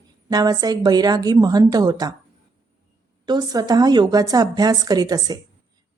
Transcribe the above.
नावाचा एक बैरागी महंत होता. तो स्वतः योगाचा अभ्यास करीत असे.